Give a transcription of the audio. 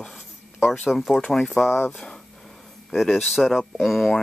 R7 425. It is set up on